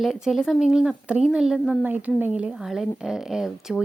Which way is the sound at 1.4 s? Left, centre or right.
Centre.